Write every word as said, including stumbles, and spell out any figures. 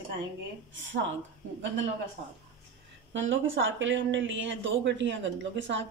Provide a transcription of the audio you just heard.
खाएंगे साग, गंदलों का साग। गंदलों के साग के लिए हमने लिए हैं दो गड्ढियाँ गंदलों के साग।